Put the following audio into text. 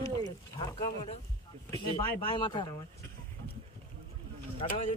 ধাক্কা মারো। Bye bye মাথা।